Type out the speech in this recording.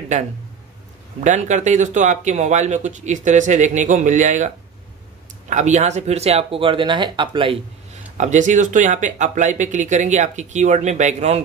Done. Done करते ही दोस्तों आपके मोबाइल में कुछ इस तरह से देखने को मिल जाएगा। अब यहाँ से फिर से आपको कर देना है अप्लाई। अब जैसे ही दोस्तों यहाँ पे अप्लाई पे क्लिक करेंगे आपकी कीवर्ड में बैकग्राउंड।